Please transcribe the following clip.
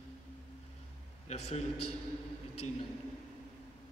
Erfüllt mit ihnen.